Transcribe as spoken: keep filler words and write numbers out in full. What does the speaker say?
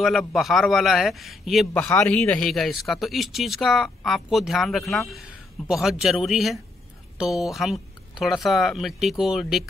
वाला बाहर वाला है ये बाहर ही रहेगा इसका। तो इस चीज़ का आपको ध्यान रखना बहुत ज़रूरी है। तो हम थोड़ा सा मिट्टी को डिग।